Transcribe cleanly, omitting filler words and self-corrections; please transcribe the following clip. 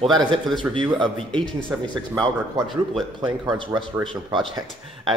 Well, that is it for this review of the 1876 Mauger Quadruplet Playing Cards Restoration Project.